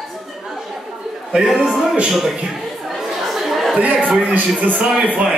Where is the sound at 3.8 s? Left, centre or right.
Right.